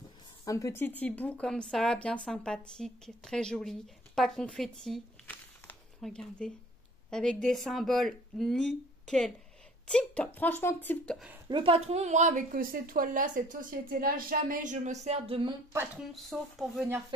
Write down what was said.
Un petit hibou comme ça, bien sympathique, très joli, pas confetti. Regardez, avec des symboles nickel. Tip top, franchement tip top. Le patron, moi, avec cette toile-là, cette société-là, jamais je me sers de mon patron, sauf pour venir faire.